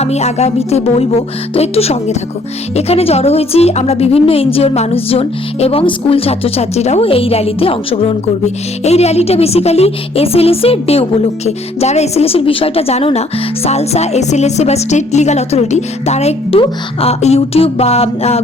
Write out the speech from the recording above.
আমি আগামীতে বলবো, তো একটু সঙ্গে থাকো। এখানে জড়ো হয়েছি আমরা বিভিন্ন এনজিওর মানুষজন এবং স্কুল ছাত্রছাত্রীরাও এই র্যালিতে অংশগ্রহণ করবে। এই র্যালিটা বেসিক্যালি এসএলএসএ ডে উপলক্ষে। যারা এসএলএস এর বিষয়টা জানো না, সালসা, এসএলএসএ বা state legal authority, তারা একটু ইউটিউব বা